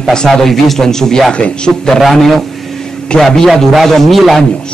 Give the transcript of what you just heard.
Pasado y visto en su viaje subterráneo que había durado 1000 años.